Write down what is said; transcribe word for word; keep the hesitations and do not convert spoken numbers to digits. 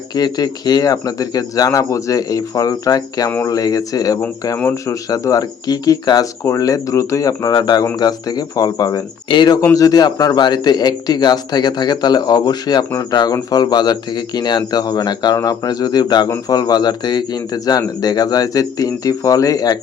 কেটে খেয়ে আপনাদেরকে জানাবো যে এই ফলটা কেমন লেগেছে এবং কেমন সুস্বাদু, আর কি কি কাজ করলে দ্রুতই আপনারা ড্রাগন গাছ থেকে ফল পাবেন। এইরকম যদি আপনার বাড়িতে একটি গাছ থেকে থাকে তাহলে অবশ্যই আপনার ড্রাগন ফল বাজার থেকে কিনে আনতে হবে না, কারণ আপনার যদি ড্রাগন ফল বাজার থেকে কিনতে যান দেখা যায় যে তিনটি ফলে এক।